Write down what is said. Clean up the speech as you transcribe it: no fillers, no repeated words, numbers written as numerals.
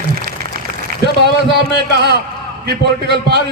जब बाबा साहब ने कहा कि पॉलिटिकल पावर।